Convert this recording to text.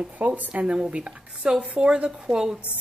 Quotes, and then we'll be back. So for the quotes,